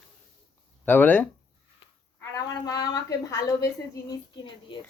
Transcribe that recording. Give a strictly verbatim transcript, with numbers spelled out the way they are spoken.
তারপরে? আর আমার মা আমাকে ভালোবেসে জিনিস কিনে দিয়েছে।